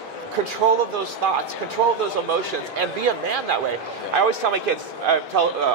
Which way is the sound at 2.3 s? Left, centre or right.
Right.